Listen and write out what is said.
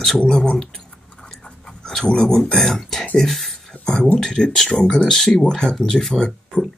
That's all I want. That's all I want there. If I wanted it stronger, let's see what happens if I put